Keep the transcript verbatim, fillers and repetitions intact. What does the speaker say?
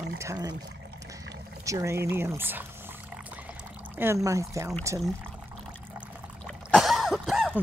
Time. Geraniums. And my fountain.